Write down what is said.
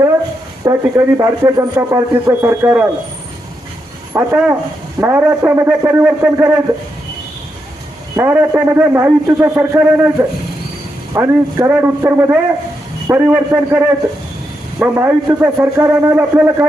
त्या ठिकाणी भारतीय जनता पार्टीचं सरकार आलं. आता महाराष्ट्रामध्ये परिवर्तन करायचं, महाराष्ट्रामध्ये महायुतीचं सरकार आणायचं आणि कराड उत्तरमध्ये परिवर्तन करायचं. मग महायुतीचं सरकार आणायला आपल्याला काय?